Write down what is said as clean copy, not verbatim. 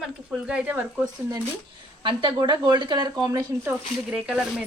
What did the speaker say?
మనకి ఫుల్గా అయితే వర్క్ వస్తుందండి. అంతా కూడా గోల్డ్ కలర్ కాంబినేషన్తో వస్తుంది గ్రే కలర్ మీద.